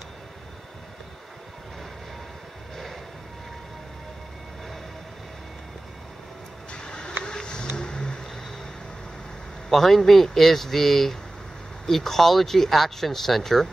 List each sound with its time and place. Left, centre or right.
6.7 s a sound: left
7.7 s vehicle: centre
9.7 s speech: centre